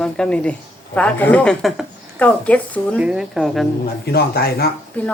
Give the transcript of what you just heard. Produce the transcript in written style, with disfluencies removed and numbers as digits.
กันกับนี่ดิ ฝากะโหลก 970 เออ เข้ากัน เหมือนพี่น้องตายเนาะ พี่น้อง